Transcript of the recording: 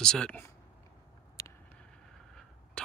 Is it.